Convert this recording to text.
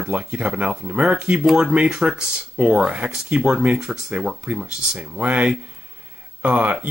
Like you'd have an alphanumeric keyboard matrix or a hex keyboard matrix. They work pretty much the same way.